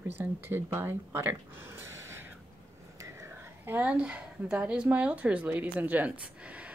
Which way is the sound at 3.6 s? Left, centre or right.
Right.